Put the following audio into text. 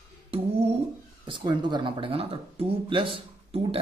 2 इसको इंटू करना पड़ेगा ना, तो 2 प्लस 2।